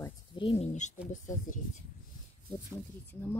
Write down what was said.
Хватит времени, чтобы созреть. Вот смотрите, на